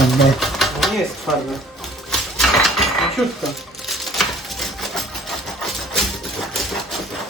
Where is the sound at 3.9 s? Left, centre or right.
Centre.